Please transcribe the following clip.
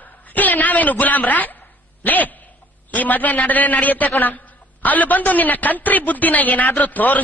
ಇಲ್ಲ ನಾವೇನು ಗುಲಾಮ್ರ? ಲೇ, ಈ ಮದ್ವೆ ನಡೆದ್ರೆ ನಡೆಯುತ್ತೆ ಕಣ. ಅಲ್ಲಿ ಬಂದು ನಿನ್ನ ಕಂತ್ರಿ ಬುದ್ಧಿನ ಏನಾದ್ರೂ ತೋರಿಸ್.